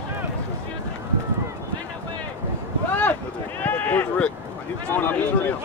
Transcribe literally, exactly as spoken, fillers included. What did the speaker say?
Where's Rick? He's going up. He's already up.